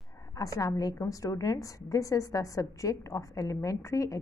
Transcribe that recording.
Assalamu alaikum students, this is the subject of elementary.